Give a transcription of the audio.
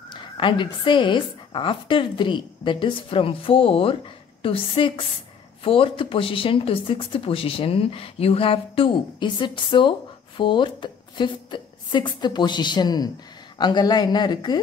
And it says after 3, that is from 4 to 6, fourth position to sixth position, you have 2. Is it so? Fourth, fifth, sixth position. அங்கெல்லாம் என்ன இருக்கு?